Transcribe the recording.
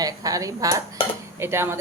এক হাঁড়ি ভাত। এটা আমাদের।